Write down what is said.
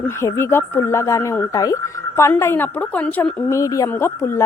హెవీగా పుల్లగానే ఉంటాయి. పండైనప్పుడు కొంచెం మీడియంగా పుల్ల.